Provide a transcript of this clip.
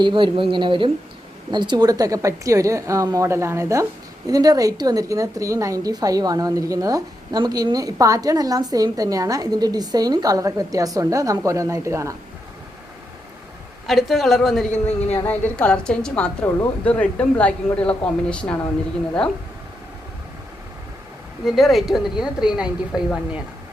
വരുമ്പോൾ ഇങ്ങനെ വരും. നല്ല ചൂടത്തൊക്കെ പറ്റിയ ഒരു മോഡലാണിത്. ഇതിന്റെ റേറ്റ് വന്നിരിക്കുന്നത് 395 ആണ് വന്നിരിക്കുന്നത്. നമുക്ക് ഇനി പാറ്റേൺ എല്ലാം സെയിം തന്നെയാണ്. ഇതിന്റെ ഡിസൈനും കളറൊക്കെ വ്യത്യാസമുണ്ട്. നമുക്ക് ഓരോന്നായിട്ട് കാണാം. അടുത്ത കളർ വന്നിരിക്കുന്നത് ഇങ്ങനെയാണ്. അതിന്റെ ഒരു കളർ ചേഞ്ച് മാത്രമേ ഉള്ളൂ. ഇത് റെഡും ബ്ലാക്കും കൂടിയുള്ള കോമ്പിനേഷനാണ് വന്നിരിക്കുന്നത്. ഇതിന്റെ റേറ്റ് വന്നിരിക്കുന്നത് 395 തന്നെയാണ്.